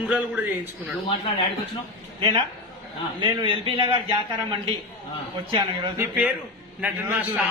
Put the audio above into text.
ఉంగరాలు కూడా చేయించుకున్నాడు. నువ్వు మాట్లాడి ఆడికి వచ్చినావు? నేనా? నేను ఎల్బీ నగర్ జాతర మండి వచ్చాను ఈరోజు. నీ పేరు? నటన.